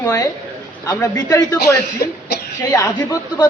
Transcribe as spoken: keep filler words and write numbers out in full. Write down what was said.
আমরা বিতাড়িত করেছি, সেই আধিপত্যবাদ।